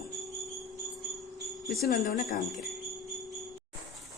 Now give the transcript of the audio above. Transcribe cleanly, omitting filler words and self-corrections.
Whistle வந்தோடனே காமிக்கிறேன்.